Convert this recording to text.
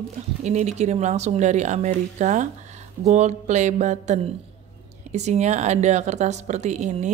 Ini dikirim langsung dari Amerika, Gold Play Button. Isinya ada kertas seperti ini.